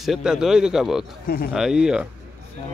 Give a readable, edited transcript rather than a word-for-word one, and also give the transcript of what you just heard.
Você tá doido, caboclo? Aí, ó.